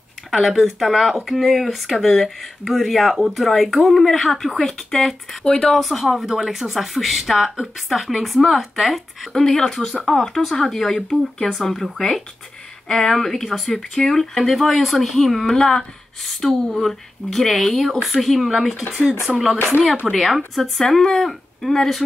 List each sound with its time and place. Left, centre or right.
0.3 s speech: centre
5.4 s speech: centre
5.8 s speech: centre
9.3 s speech: centre